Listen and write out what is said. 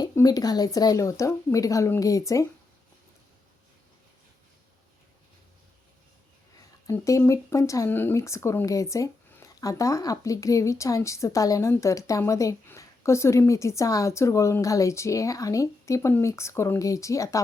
मीठ घालायचं राहिलं होतं, मीठ घालून घ्यायचं आहे आणि ते मीठ पण छान मिक्स करून घ्यायचं आहे. आता आपली ग्रेव्ही छान शिजत आल्यानंतर त्यामध्ये कसुरी मेथीचा चुरगळून घालायची आहे आणि ती पण मिक्स करून घ्यायची. आता.